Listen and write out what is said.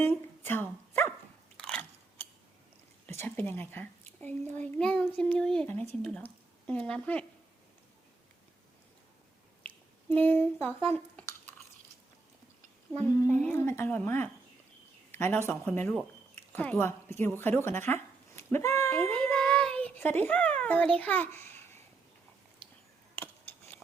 1 2 3รสชาติเป็นยังไงคะ อร่อยแม่ลองชิมดูดิ อ่ะแม่ชิมดูเหรอ หนูรับให้หนึ่งสองสามมันไปแล้ว มันอร่อยมากงั้นเราสองคนแม่ลูก ขอตัวไปกินอะโวคาโดก่อนนะคะ บ๊ายบาย บ๊ายบาย สวัสดีค่ะ สวัสดีค่ะ